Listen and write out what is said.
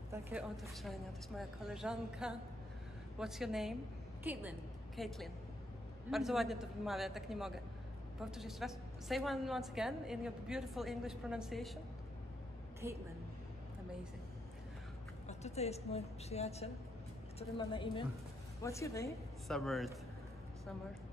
Takie otoczenie. To jest moja koleżanka. What's your name? Caitlin. Caitlin. Bardzo ładnie to wymawia, tak nie mogę. Powtórz jeszcze raz. Say one once again in your beautiful English pronunciation. Caitlin. Amazing. A tutaj jest mój przyjaciel, który ma na imię. What's your name? Summer. Summer.